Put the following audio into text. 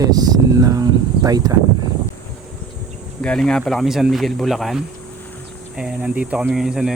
Ng Titan. Galing nga pala kami San Miguel, Bulacan. Eh, nandito kami ngayon sa